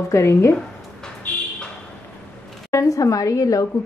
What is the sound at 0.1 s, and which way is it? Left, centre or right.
Speech, left.